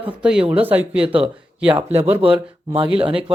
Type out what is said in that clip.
फक्त एवढंच ऐकू येतं की आपल्याबरोबर मागील अनेक.